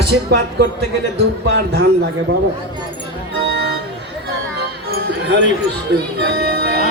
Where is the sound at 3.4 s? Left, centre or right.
Right.